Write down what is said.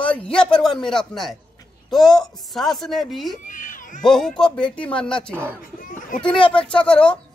ये परिवार मेरा अपना है। तो सास ने भी बहू को बेटी मानना चाहिए, उतनी अपेक्षा करो।